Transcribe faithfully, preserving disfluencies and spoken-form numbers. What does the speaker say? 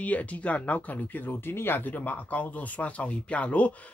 ရဲ့အဓိကနောက်ခံလူဖြစ်သလိုဒီနေ့ရာသီမှာအကောင်းဆုံးစွမ်းဆောင်ရည်ပြလို့